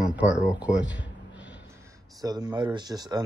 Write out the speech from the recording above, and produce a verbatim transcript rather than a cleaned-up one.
Apart real quick. So the motor is just